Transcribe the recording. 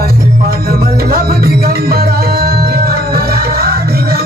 Shripad Vallabh Digambara.